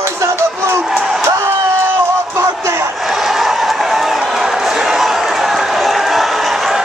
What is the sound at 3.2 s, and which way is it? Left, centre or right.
Music, centre.